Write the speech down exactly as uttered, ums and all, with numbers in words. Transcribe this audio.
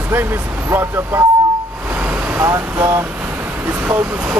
His name is Raja Basu, and um, his poem is called.